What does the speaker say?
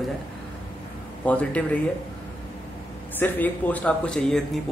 जाए। पॉजिटिव रहिए, सिर्फ एक पोस्ट आपको चाहिए, इतनी।